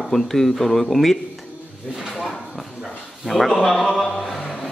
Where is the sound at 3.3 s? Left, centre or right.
Centre.